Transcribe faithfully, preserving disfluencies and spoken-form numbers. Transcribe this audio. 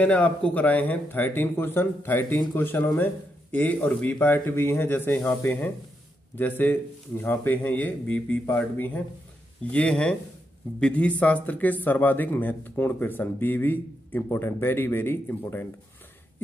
मैंने आपको कराए हैं thirteen question. Thirteen क्वेश्चनों में ए और बी पार्ट भी हैं, जैसे यहाँ पे हैं, जैसे यहाँ पे हैं, ये B P part भी हैं। ये हैं विधि शास्त्र के सर्वाधिक महत्वपूर्ण प्रश्न, B भी important, very very important.